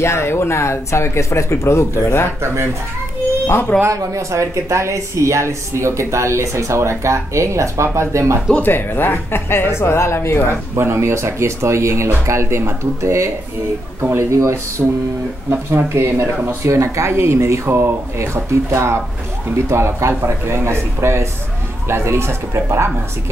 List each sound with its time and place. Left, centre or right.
0.0 s speech: left
2.4 s speech: right
3.9 s speech: right
8.5 s speech: left
10.8 s speech: right
15.9 s speech: right